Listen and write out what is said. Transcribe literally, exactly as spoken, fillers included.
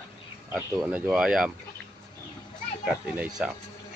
Atuk nak jual ayam dekat Inai Isang.